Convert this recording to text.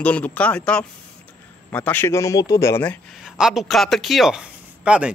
Dono do carro e tal. Mas tá chegando o motor dela, né? A Ducato aqui, ó. Cadê?